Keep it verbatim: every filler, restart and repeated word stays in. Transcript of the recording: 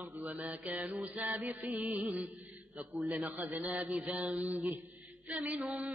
وما كانوا سابقين. فكلا أخذنا بذنبه فمنهم.